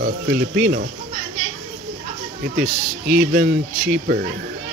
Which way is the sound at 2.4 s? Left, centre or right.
Right.